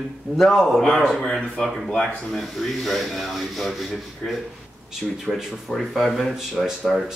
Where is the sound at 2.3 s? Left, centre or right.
Centre.